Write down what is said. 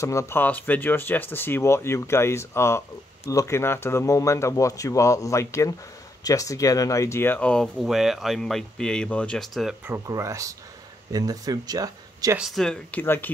Some of the past videos just to see what you guys are looking at at the moment and what you are liking, just to get an idea of where I might be able just to progress in the future, just to keep